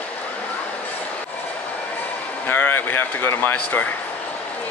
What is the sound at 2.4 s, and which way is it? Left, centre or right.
Speech, left.